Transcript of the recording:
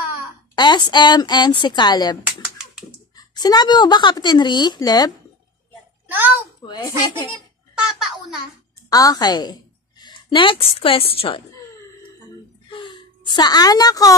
SM and si Caleb. Sinabi mo ba, Captain Ri, Leb? No! Sabi ni Papa una. Okay. Next question. Saan ako